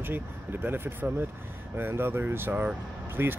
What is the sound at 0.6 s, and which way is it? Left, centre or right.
Speech, right.